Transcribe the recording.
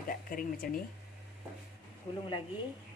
Agak kering macam ni. Gulung lagi.